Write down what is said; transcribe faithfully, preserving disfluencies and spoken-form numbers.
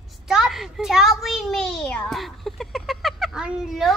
Stop telling me. I'm.